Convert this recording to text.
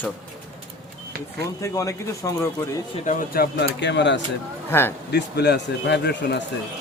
Phone থেকে অনেক কিছু সংগ্রহ করি, সেটা হচ্ছে আপনার ক্যামেরা আছে, হ্যাঁ, ডিসপ্লে আছে, ভাইব্রেশন আছে।